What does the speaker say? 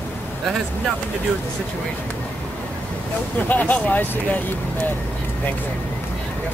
That has nothing to do with the situation. Why should that even matter? Thank you.